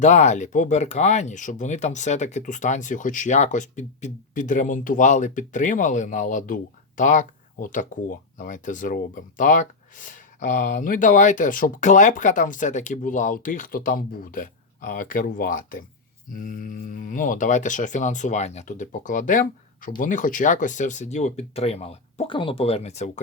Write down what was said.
Далі, по Беркані, щоб вони там все-таки ту станцію хоч якось підремонтували, підтримали на ладу. Так, отаку. Давайте зробимо. Так. Ну і давайте, щоб клепка там все-таки була у тих, хто там буде керувати. Ну, давайте ще фінансування туди покладемо, щоб вони хоч якось це все діло підтримали. Поки воно повернеться в Україну.